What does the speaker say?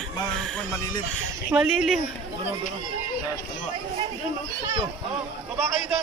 Malilim. Malilim. Doon, doon. Sa kaliwa. Baba kayo doon.